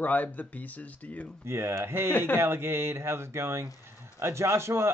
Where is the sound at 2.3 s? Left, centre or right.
Right.